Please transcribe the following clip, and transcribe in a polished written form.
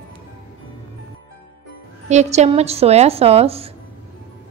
1 चम्मच soya sauce.